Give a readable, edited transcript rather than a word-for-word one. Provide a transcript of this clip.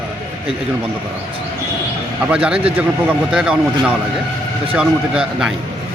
এই জন্য বন্ধ করা হচ্ছে। আপনারা জানেন যে যে কোনো প্রোগ্রাম করতে গেলে একটা অনুমতি নেওয়া লাগে, তো সেই অনুমতিটা নাই।